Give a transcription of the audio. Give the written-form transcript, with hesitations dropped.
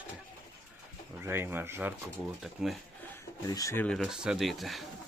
Вже їм аж жарко було, так ми вирішили розсадити.